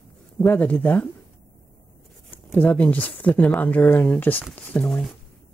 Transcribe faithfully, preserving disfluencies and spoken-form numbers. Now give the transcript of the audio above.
I'm glad they did that, because I've been just flipping them under and just annoying.